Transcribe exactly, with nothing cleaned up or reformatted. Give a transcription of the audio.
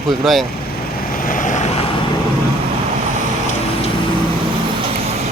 ฝึกด้วย